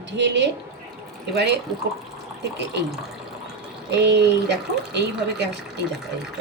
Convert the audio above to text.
ঢেলে এবারে উপর থেকে এই দেখো, এইভাবে গ্যাস, এই দেখো, এই।